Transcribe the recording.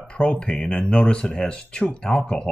Propane, and notice it has two alcohols.